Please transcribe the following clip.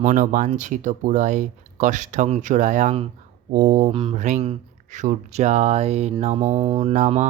মনোবাঞ্ছিত পুরয়ে কষ্ঠং চূড়ায়াং ওম হ্রিং সূর্যায় নমো নমঃ।